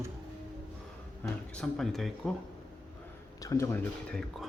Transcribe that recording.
이렇게 선반이 되어 있고 천정은 이렇게 되어 있고.